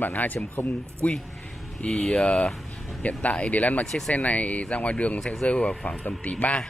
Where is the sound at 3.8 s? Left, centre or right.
Centre.